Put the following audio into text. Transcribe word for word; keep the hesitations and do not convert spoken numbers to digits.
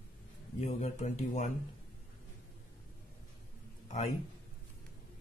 ये हो गया twenty one I.